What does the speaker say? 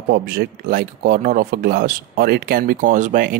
Object like a corner of a glass, or it can be caused by